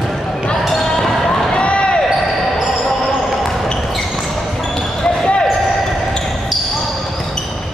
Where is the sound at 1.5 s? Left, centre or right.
Left.